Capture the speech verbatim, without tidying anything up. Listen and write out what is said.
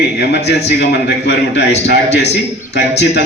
ఎమర్జెన్సీగా మన రిక్వైర్మెంట్ అవి స్టార్ట్ చేసి ఖచ్చితంగా.